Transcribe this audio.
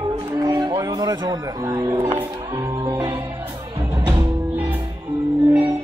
이 노래 좋은데.